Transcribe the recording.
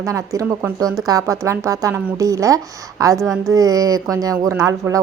தான் நான் திரும்ப கொண்டு வந்து காப்பாற்றலான்னு பார்த்தா ஆனால் முடியல. அது வந்து கொஞ்சம் ஒரு நாள் ஃபுல்லாக.